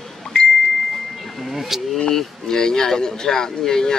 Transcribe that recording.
ញ៉ៃញ៉ៃនេះឆាញ៉ៃញ៉ៃ។